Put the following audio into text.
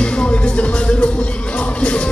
너의 등장만으로 분위기 up돼.